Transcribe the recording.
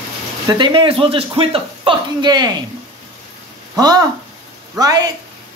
That they may as well just quit the fucking game. Huh? Right?